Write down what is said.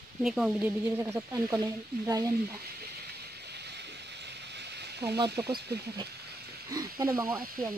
Hindi ko mag-video-video sa kasukan ko ni Brian ba. Kung matukos po dyan. Ano bang wa siya?